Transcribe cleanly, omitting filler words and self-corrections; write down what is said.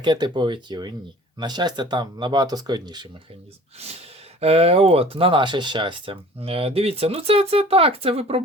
Ракети полетіли. Ні. На щастя, там набагато складніший механізм. От, на наше щастя. Дивіться, ну це так, це випробування.